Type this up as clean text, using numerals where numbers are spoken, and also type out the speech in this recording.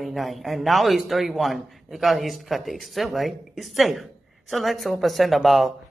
29, and now he's 31 because he's cut the survey is safe. So let's percent about.